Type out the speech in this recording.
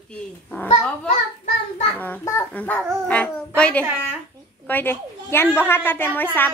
কৈ দে, কৈ দে। জ্ঞান, বহা তাতে, মই চাহ।